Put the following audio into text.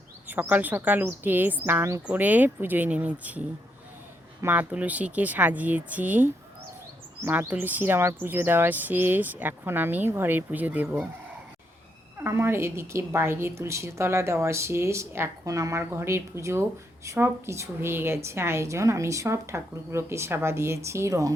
সকাল সকাল উঠে স্নান করে পুজোয় নেমেছি। মা তুলসীকে সাজিয়েছি। মা তুলসীর আমার পুজো দেওয়া শেষ, এখন আমি ঘরের পুজো দেব। আমার এদিকে বাইরে তুলসীতলা দেওয়া শেষ, এখন আমার ঘরের পুজো সব কিছু হয়ে গেছে আয়োজন। আমি সব ঠাকুরগুলোকে সেবা দিয়েছি, রং।